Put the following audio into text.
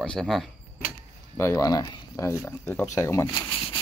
Bạn xem ha. Đây các bạn nè, đây là cái cốp xe của mình.